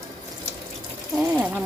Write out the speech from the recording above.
ทำ